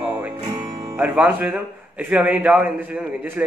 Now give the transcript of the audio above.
Like advanced rhythm. If you have any doubt in this rhythm, you can just let